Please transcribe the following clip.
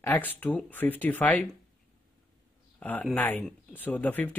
X to 55 9. So the 50.